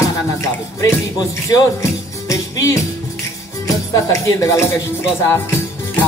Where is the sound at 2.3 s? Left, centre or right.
Left.